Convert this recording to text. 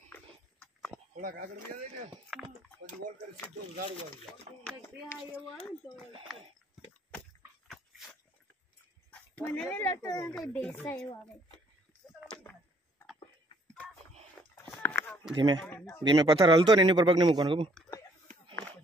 થોડાક આગળ વયા જાય ને પછી વોલ કરી સીધો ઝાડુ આવી જાય. મને નહીં લાગતો કઈ બેસા એવું આવે. ધીમે ધીમે પથ્થર હલતો ને એની ઉપર પગ નહીં મૂકવાનો.